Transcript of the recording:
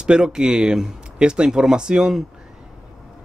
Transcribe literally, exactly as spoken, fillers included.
Espero que esta información.